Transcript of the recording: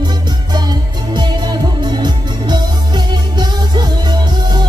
짜증내다 보면 못생겨져요.